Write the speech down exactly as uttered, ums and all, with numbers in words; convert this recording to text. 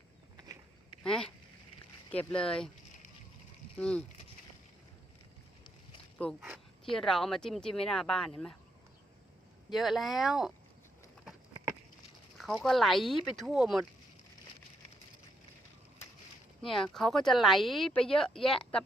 เอ๊ะ เก็บเลย นี่ ปลูกที่เราเอามาจิ้มจิ้มไว้หน้าบ้านเห็นไหม เยอะแล้ว เขาก็ไหลไปทั่วหมด เนี่ยเขาก็จะไหลไปเยอะแยะแต่